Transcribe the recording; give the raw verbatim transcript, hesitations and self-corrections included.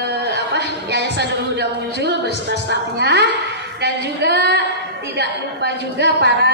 Apa Yayasan Nurul Huda Munjul beserta stafnya, dan juga tidak lupa juga para